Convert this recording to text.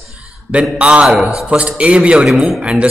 Then R, first A we have removed and the